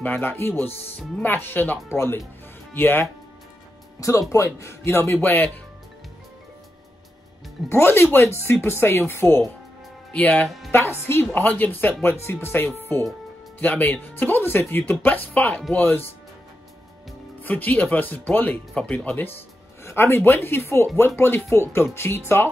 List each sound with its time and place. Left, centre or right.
0.0 s speech: left
4.0 s speech: left
7.7 s speech: left
10.1 s speech: centre
10.7 s speech: left
17.4 s speech: left